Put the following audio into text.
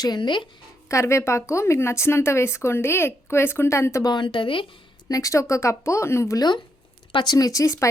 చేయండి. కరివేపాకు మీకు నచ్చినంత వేసుకోండి, ఎక్కువ వేసుకుంటే అంత బాగుంటుంది. నెక్స్ట్ ఒక కప్పు నువ్వులు, పచ్చిమిర్చి.